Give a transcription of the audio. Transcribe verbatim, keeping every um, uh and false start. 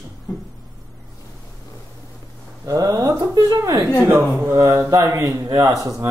E, no to bierzemy kilo. E, daj mi, ja się.